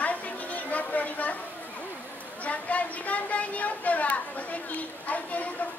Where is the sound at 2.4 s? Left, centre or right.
Left.